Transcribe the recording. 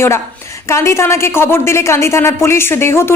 কান্দি থানাকে খবর দিলে কান্দি থানার পুলিশ দেহ তুলে।